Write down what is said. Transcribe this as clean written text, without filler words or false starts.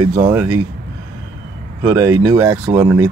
On it. He put a new axle underneath.